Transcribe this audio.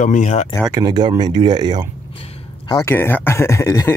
Tell me how can the government do that, yo? How can